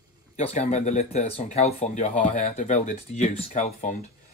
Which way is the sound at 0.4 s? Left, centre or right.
Left.